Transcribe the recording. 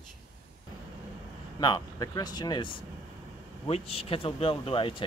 Now, the question is, which kettlebell do I take?